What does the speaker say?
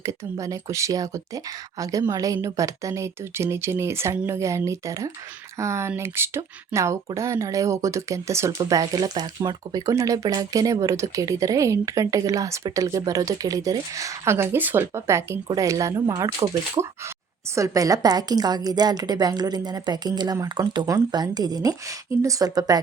ತುಂಬಾ ಖುಷಿಯಾಗುತ್ತೆ. ಹಾಗೆ ಮಳೆ ಇನ್ನೂ ಬರ್ತಾನೆ ಇತ್ತು, ಜಿನಿ ಜಿನಿ ಸಣ್ಣಗೆ ಹನಿ ಥರ. ನೆಕ್ಸ್ಟು ನಾವು ಕೂಡ ನಾಳೆ ಹೋಗೋದಕ್ಕೆ ಅಂತ ಸ್ವಲ್ಪ ಬ್ಯಾಗೆಲ್ಲ ಪ್ಯಾಕ್ ಮಾಡ್ಕೋಬೇಕು. ನಾಳೆ ಬೆಳಗ್ಗೆನೇ ಬರೋದಕ್ಕೆ ಹೇಳಿದ್ದಾರೆ, 8 ಗಂಟೆಗೆಲ್ಲ ಹಾಸ್ಪಿಟಲ್ಗೆ ಬರೋದಕ್ಕೆ ಹೇಳಿದ್ದಾರೆ. ಹಾಗಾಗಿ ಸ್ವಲ್ಪ ಪ್ಯಾಕಿಂಗ್ ಕೂಡ ಎಲ್ಲನೂ ಮಾಡ್ಕೋಬೇಕು. ಸ್ವಲ್ಪ ಎಲ್ಲ ಪ್ಯಾಕಿಂಗ್ ಆಗಿದೆ ಆಲ್ರೆಡಿ, ಬ್ಯಾಂಗ್ಳೂರಿಂದನೇ ಪ್ಯಾಕಿಂಗ್ ಎಲ್ಲ ಮಾಡ್ಕೊಂಡು ತೊಗೊಂಡು ಬಂದಿದ್ದೀನಿ. ಇನ್ನು ಸ್ವಲ್ಪ ಪ್ಯಾಕಿಂಗ್.